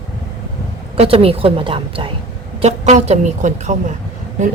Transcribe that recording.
ก็จะมีคนมาดามใจ ก็จะมีคนเข้ามานั่น